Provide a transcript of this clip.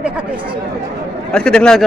দেখাতে এসেছি। আজকে দেখলাম।